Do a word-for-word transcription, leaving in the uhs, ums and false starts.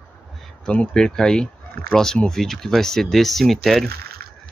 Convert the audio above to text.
Então não perca aí o próximo vídeo que vai ser desse cemitério.